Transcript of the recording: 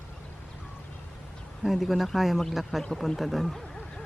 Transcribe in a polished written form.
Ay, hindi ko na kaya maglakad papunta doon.